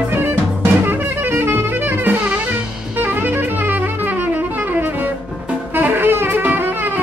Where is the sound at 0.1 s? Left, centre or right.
Right.